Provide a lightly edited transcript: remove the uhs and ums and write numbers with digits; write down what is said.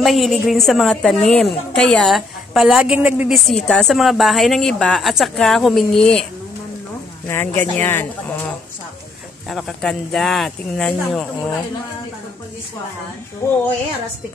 Mahilig rin sa mga tanim. Kaya palaging nagbibisita sa mga bahay ng iba at saka humingi. Nan, ganyan. Oh. Napakaganda. Tingnan nyo. Oh. Oo, eh,.